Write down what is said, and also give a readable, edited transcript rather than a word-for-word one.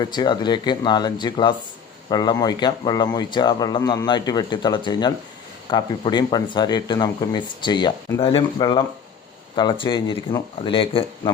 വെച്ച് അതിലേക്ക് 4-5 ഗ്ലാസ് വെള്ളം ഒഴിക്കാം. വെള്ളം ഒഴിച്ച് ആ വെള്ളം നന്നായിട്ട് വെട്ടി തിളച്ച് കഴിഞ്ഞാൽ കാപ്പിപ്പൊടിയും പഞ്ചസാരയും ഇട്ട് നമുക്ക് മിക്സ് ചെയ്യാം. എന്തായാലും വെള്ളം തിളച്ച് കഴിഞ്ഞിരിക്കുന്നു. അതിലേക്ക്.